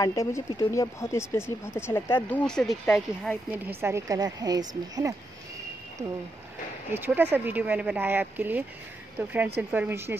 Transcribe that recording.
है। मुझे पिटूनिया बहुत स्पेशली बहुत अच्छा लगता है, दूर से दिखता है कि हाँ इतने ढेर सारे कलर हैं इसमें, है ना। तो ये छोटा सा वीडियो मैंने बनाया आपके लिए। तो फ्रेंड्स इन्फॉर्मेशन।